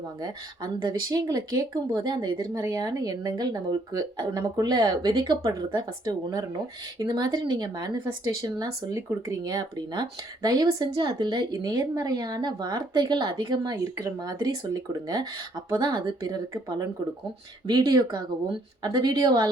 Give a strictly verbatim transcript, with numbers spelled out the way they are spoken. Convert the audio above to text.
அந்த விஷயங்களை கேட்கும்போதே அந்த எதிர்மறையான எண்ணங்கள் நமக்கு நமக்குள்ளே விதைக்கப்படுறத ஃபஸ்ட்டு உணரணும். இந்த மாதிரி நீங்கள் மேனிஃபெஸ்டேஷன்லாம் சொல்லி கொடுக்குறீங்க அப்படின்னா தயவு செஞ்சு அதில் நேர்மறையான வார்த்தைகள் அதிகமாக இருக்கிற மாதிரி சொல்லி கொடுங்க. அப்போ தான் அது பிறருக்கு பலன் கொடுக்கும். வீடியோக்காகவும் அந்த வீடியோவால்.